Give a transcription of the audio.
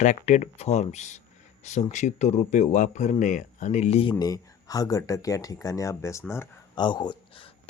Forms, संक्षिप्त रूपे वापरणे आणि लिहिणे हा घटक या ठिकाणी अभ्यासणार आहोत.